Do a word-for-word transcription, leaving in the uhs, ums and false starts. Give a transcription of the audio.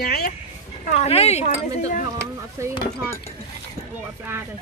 ញ៉ៃ អត់មាន អត់មានទឹកផងអត់ស៊ីខ្ញុំថតមកអត់ស្អាតទេ។